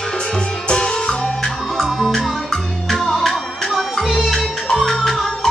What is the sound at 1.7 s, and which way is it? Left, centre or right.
Music, centre.